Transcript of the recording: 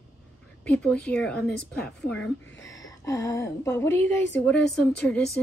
people here on this platform. But what do you guys do? What are some traditions?